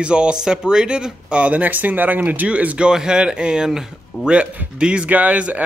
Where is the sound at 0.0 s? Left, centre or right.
Centre; by 2.4 s right.